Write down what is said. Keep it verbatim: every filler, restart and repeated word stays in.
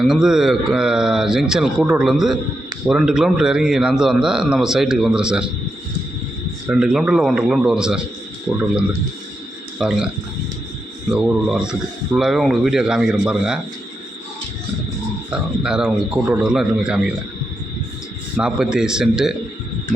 அங்கேருந்து ஜங்ஷன் கூட்டுரோட்லேருந்து ஒரு ரெண்டு கிலோமீட்டர் இறங்கி நடந்து வந்தால் நம்ம சைட்டுக்கு வந்துடும் சார். ரெண்டு கிலோமீட்டர் இல்லை ஒன்றரை கிலோமீட்டர் வரும் சார் கூட்டுரோட்லேருந்து. பாருங்கள், இந்த ஊர் உள்ள வரத்துக்கு ஃபுல்லாகவே உங்களுக்கு வீடியோ காமிக்கிறேன் பாருங்கள். நேராக உங்களுக்கு கூட்டுரோடெல்லாம் எட்டுமே காமிக்கிறேன். நாற்பத்தி ஐந்து சென்ட்டு.